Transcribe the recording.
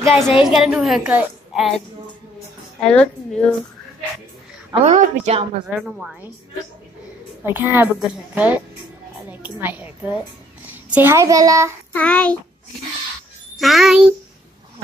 Guys, I just got a new haircut and I look new. I'm in my pajamas, I don't know why. I can't have a good haircut. I like my haircut. Say hi, Bella. Hi. Hi.